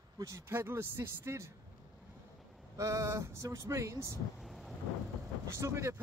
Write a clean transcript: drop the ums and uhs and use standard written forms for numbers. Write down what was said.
which is pedal assisted. So which means you still need a